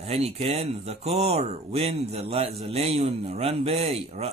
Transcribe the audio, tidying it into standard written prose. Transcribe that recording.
هاني كان the car when the lion ran by.